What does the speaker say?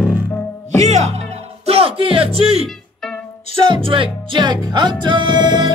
Yeah! Troch GFG! Soundtrack Jack Hunter!